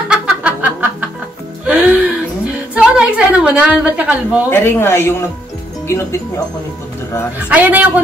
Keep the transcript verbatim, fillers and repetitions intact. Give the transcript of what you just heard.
So, ano eksena mo na? Ba't ka kalbo? Eri nga, yung nag- ginupit niyo ako ni Pudra. Ayan na yung.